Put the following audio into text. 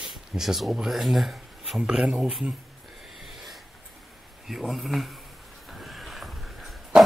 Hier ist das obere Ende vom Brennofen. Hier unten.